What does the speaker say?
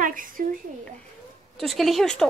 Like sushi. Du skal lige hive stolen.